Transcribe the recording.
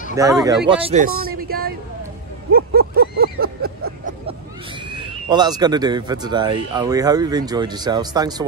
There we go. Watch this. Come on, here we go. Well, that's going to do it for today. We hope you've enjoyed yourselves. Thanks for